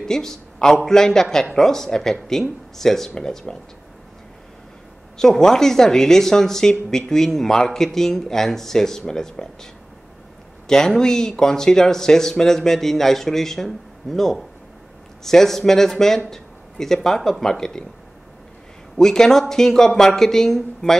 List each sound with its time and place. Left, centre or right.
0.0 s a man's voice: centre
5.1 s speech: centre
10.7 s speech: centre
18.9 s speech: centre